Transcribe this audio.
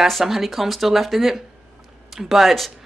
Got some honeycomb still left in it, but